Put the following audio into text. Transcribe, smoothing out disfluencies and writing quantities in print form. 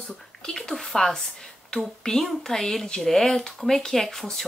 O que que tu faz? Tu pinta ele direto? Como é que funciona?